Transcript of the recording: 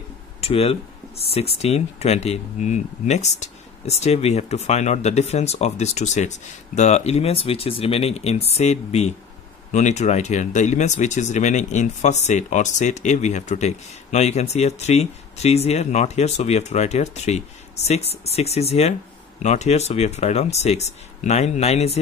12, 16, 20. Next step, we have to find out the difference of these two sets. The elements which is remaining in set B, no need to write here. The elements which is remaining in first set or set A we have to take. Now you can see here 3, 3 is here, not here, so we have to write here 3. 6, 6 is here, not here, so we have to write down 6. 9, 9 is here.